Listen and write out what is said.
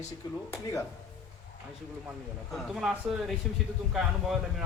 80 kilo निघाला. 80 kilo माल निघाला. पण तुम्हाला असं रेशीम शेतीतून काय अनुभवायला मिळालं?